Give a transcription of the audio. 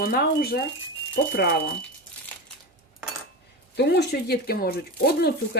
Вона вже попрала. Тому що дітки можуть одну цукерку.